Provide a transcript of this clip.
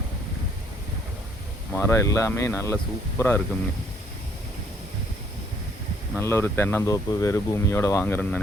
மரம் எல்லாமே நல்ல சூப்பராக இருக்குங்க. நல்ல ஒரு தென்னந்தோப்பு வெறும் பூமியோடு வாங்குறேன்னு.